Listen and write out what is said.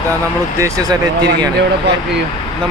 നമ്മൾ ഉദ്ദേശിച്ച സ്ഥലം എത്തിയിരിക്കുകയാണ്.